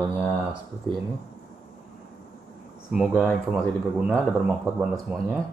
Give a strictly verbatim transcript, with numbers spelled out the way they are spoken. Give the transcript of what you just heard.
Seperti ini. Semoga informasi ini berguna dan bermanfaat buat Anda semuanya.